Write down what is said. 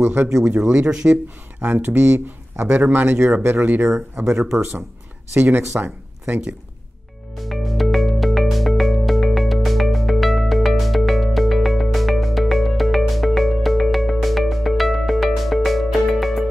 Will help you with your leadership and to be a better manager, a better leader, a better person. See you next time. Thank you.